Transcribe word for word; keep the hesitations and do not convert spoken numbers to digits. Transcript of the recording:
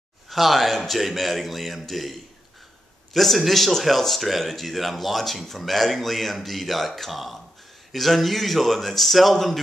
Hi, I'm Jay Mattingly, M D. This initial health strategy that I'm launching from Mattingly M D dot com is unusual in that seldom do